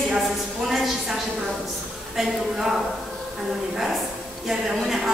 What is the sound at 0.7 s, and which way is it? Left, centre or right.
Speech, centre.